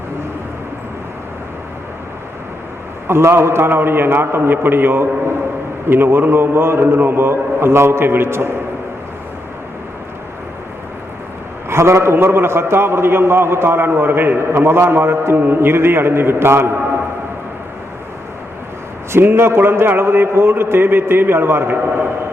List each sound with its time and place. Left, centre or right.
3.1 s a man's voice: right
11.7 s a man's voice: right
19.1 s a man's voice: right